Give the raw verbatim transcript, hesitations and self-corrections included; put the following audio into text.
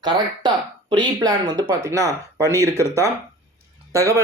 கரெக்டாக pre plan வந்து பார்த்தீங்கன்னா பண்ணியிருக்கிறதா தகவல்.